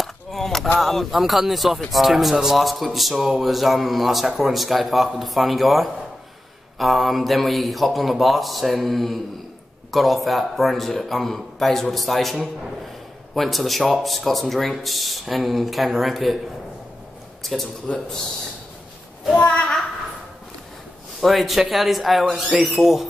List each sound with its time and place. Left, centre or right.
0.0 s a sound: centre
0.7 s a man's voice: centre
17.4 s a sound: centre
17.9 s a woman's voice: centre
19.4 s a woman's voice: left
21.2 s a man's voice: centre